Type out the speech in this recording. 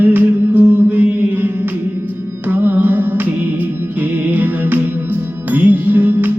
ഞങ്ങൾക്കു വേണ്ടി പ്രാർത്ഥിക്കണമേ. വിശുദ്ധ.